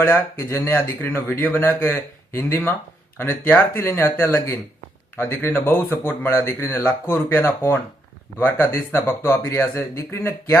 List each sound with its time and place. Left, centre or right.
0.0 s speech: left